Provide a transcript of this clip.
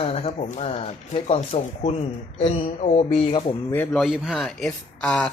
นะครับผมtest ก่อนส่งคุณ NOB ครับผมเวฟ125 SR.